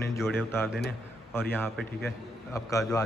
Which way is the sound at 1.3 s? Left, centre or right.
Centre.